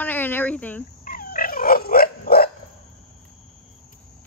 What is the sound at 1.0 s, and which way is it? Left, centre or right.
Dog, left.